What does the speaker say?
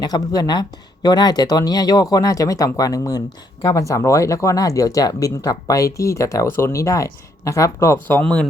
นะครับเพื่อนๆนะย่อได้แต่ตอนนี้ย่อก็น่าจะไม่ต่ำกว่า 19,300 แล้วก็น่าเดี๋ยวจะบินกลับไปที่แถวๆโซนนี้ได้นะครับกรอบ